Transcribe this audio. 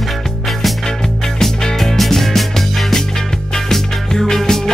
You.